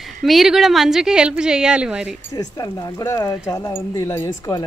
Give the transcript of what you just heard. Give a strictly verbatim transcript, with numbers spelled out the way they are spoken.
మీరు కూడా మంజుకి హెల్ప్ చేయాలి మరి. చేస్తాను, నాకు కూడా చాలా ఉంది ఇలా చేసుకోవాలి.